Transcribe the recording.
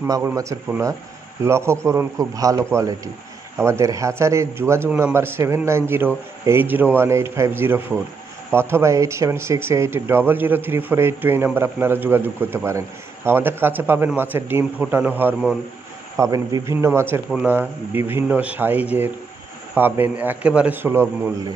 মাগুর মাছের পোনা। লক্ষ্য করুন, খুব ভালো কোয়ালিটি। আমাদের হ্যাচারির যোগাযোগ নাম্বার 7908018504 অথবা 8768003482, এই নাম্বার আপনারা যোগাযোগ করতে পারেন। আমাদের কাছে পাবেন মাছের ডিম ফোটানো হরমোন, পাবেন বিভিন্ন মাছের পোনা, বিভিন্ন সাইজের পাবেন একেবারে সুলভ মূল্যে।